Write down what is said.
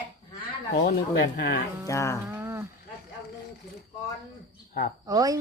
อ๋อ185 จ้า ครับ โอ้ย